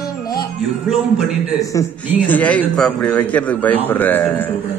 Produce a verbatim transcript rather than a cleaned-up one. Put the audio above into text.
இவ்வளவும் பண்ணிட்டு நீங்க ஏன் இப்ப அப்படி வைக்கிறதுக்கு பயப்படுற?